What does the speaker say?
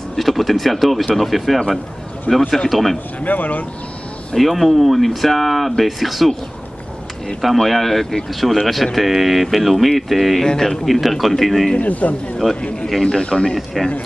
יש לו פוטנציאל טוב, יש לו נוף יפה, אבל הוא לא מצליח להתרומם. של מי המלון? היום הוא נמצא בסכסוך. פעם הוא היה קשור לרשת בינלאומית, אינטרקונטיננטל. כן.